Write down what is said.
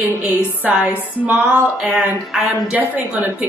In a size small, and I am definitely going to pick